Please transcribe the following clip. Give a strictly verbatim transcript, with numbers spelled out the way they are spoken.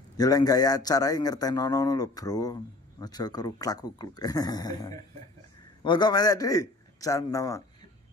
Ya lek gawe acara iki ngertenono lho, Bro. Aja keruklak-kukluk. Monggo, Mas Edi. Jan nama.